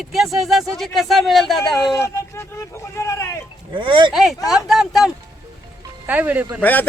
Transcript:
इतक्या सहजासहजी कसा मिळेल दादा हो? ए, थांब थांब थांब, काय वेळे पण.